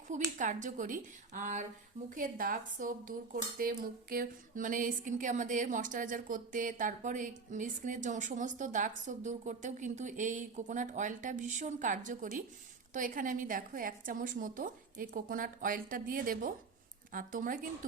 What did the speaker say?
খুবই কার্যকরী। আর মুখের দাগ ছোপ দূর করতে, মুখকে মানে স্কিনকে আমাদের ময়শ্চারাইজার করতে, তারপর এই স্কিনের সমস্ত দাগ ছোপ দূর করতেও কিন্তু এই কোকোনাট অয়েলটা ভীষণ কার্যকরী। তো এখানে আমি দেখো 1 চামচ মতো এই কোকোনাট অয়েলটা দিয়ে দেব। আর তোমরা কিন্তু